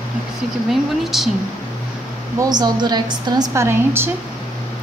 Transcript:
Para que fique bem bonitinho. Vou usar o durex transparente.